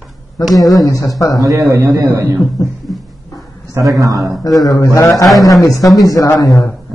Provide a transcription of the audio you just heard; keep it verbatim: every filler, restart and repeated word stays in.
No tiene dueño esa espada. No tiene dueño, no tiene dueño. Está reclamada. No te preocupes, ahora, ahora vendrán mis zombies y se la van a llevar.